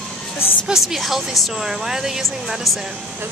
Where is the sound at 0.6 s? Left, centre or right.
Centre.